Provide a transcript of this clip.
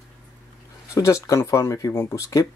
So just confirm if you want to skip.